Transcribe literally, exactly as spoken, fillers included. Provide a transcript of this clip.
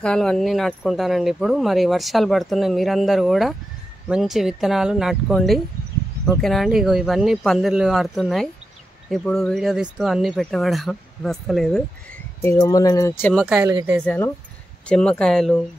రకాలు అన్నీ నాటుకుంటానండి ఇప్పుడు. మరి వర్షాలు పడుతున్నాయి, మీరందరూ కూడా మంచి విత్తనాలు నాటుకోండి, ఓకేనా అండి. ఇగో ఇవన్నీ పందిర్లు ఆరుతున్నాయి. ఇప్పుడు వీడియో తీస్తూ అన్నీ పెట్టబడ వస్తలేదు. ఇగో మొన్న నేను చెమ్మకాయలు కట్టేశాను, చెమ్మకాయలు.